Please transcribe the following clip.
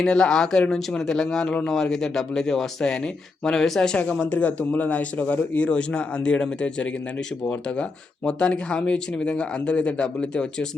ఈ నెల ఆఖరి నుంచి మన తెలంగాణలో ఉన్న వారికి అయితే డబ్బులు అయితే వస్తాయని మన వ్యవసాయ శాఖ మంత్రిగా తుమ్మల నాగేశ్వరరావు గారు ఈ రోజున అందించడం అయితే జరిగిందండి. శుభవార్తగా మొత్తానికి హామీ ఇచ్చిన విధంగా అందరికైతే డబ్బులు అయితే వచ్చేస్తున్నాయి.